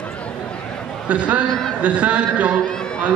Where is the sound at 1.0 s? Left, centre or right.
Right.